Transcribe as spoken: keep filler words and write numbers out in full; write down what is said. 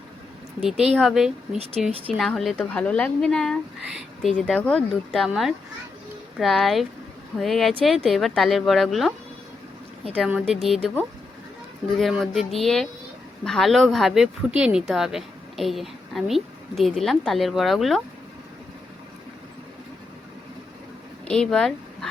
দিতেই হবে, মিষ্টি মিষ্টি না হলে তো ভালো লাগবে না। তো এই যে দেখো দুধটা আমার প্রায় হয়ে গেছে। তো এবার তালের বড়াগুলো এটার মধ্যে দিয়ে দেবো। দুধের মধ্যে দিয়ে ভালোভাবে ফুটিয়ে নিতে হবে। এই যে আমি দিয়ে দিলাম তালের বড়াগুলো। এইবার।